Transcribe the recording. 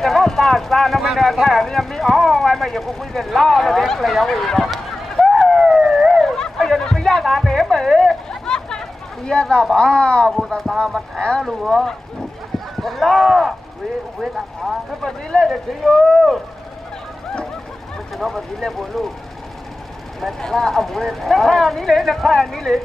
တကောတာစာနမနဲ့ထိုင်နေမီအောင်ဝိုင်းမရခုခွေးတဲ့လာတဲ့ကလေးရောက်ဝေတော့အဲ့ရပြရတာနေမေ။ ပြရတာပါ ဘိုးတာတာမထိုင်လို့ရော။ လာ ဝေဝေတာပါ။ ပတိလေတဲ့ချီယို။ ကျွန်တော်ပတိလေဘိုလို့ မထလာအမွေး။ နခါနီလေ နခါနီလေ။